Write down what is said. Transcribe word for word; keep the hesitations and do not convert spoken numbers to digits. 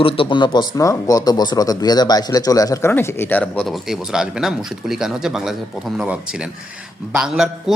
গুরুত্বপূর্ণ প্রশ্ন, গত বছর অর্থাৎ দুই হাজার বাইশ সালে চলে আসার কারণে এটা আর গত বছর এই বছর আসবে না। মুর্শিদ কুলি খান হচ্ছে বাংলাদেশের প্রথম নবাব ছিলেন। বাংলার কোন